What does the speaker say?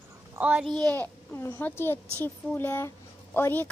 और ये बहुत ही अच्छी फूल है और ये।